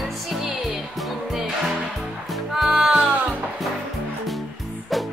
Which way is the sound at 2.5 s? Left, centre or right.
Centre.